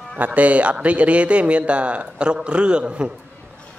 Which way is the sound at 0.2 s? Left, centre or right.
Right.